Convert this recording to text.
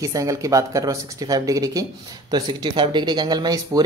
किस एंगल की बात कर रहा हूँ, 65 डिग्री की। तो 65 डिग्री का एंगल मैं इस पूरे